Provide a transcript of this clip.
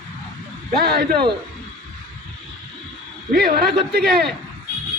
ಇದು ಈ ಹೊರಗುತ್ತಿಗೆ.